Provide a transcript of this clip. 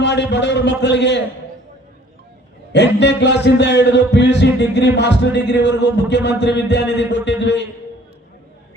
ಮಾಡಿ ಬಡವರ ಮಕ್ಕಳಿಗೆ 8ನೇ ಕ್ಲಾಸಿಂದ ಹಿಡಿದು PUC, degree, master ಡಿಗ್ರಿವರೆಗೂ ಮುಖ್ಯಮಂತ್ರಿ ವಿದ್ಯಾನಿಧಿ ಕೊಟ್ಟಿದ್ವಿ.